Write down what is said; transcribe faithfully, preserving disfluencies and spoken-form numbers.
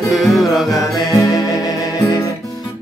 불어가네.